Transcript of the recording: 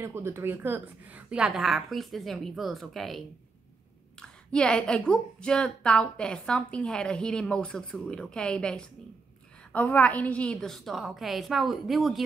The Three of Cups. We got the High Priestess in reverse, okay? Yeah, a group just thought that something had a hidden motive to it, okay? Basically. Overall energy, the Star, okay? Somebody, they will give.